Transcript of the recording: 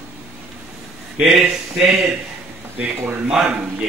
Qué sed de colmarme.